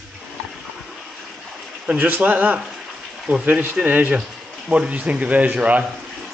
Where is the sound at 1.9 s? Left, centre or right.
Right.